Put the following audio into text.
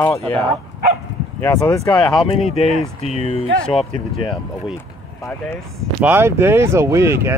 Yeah. Yeah, so this guy, how many days do you show up to the gym a week? 5 days. 5 days a week.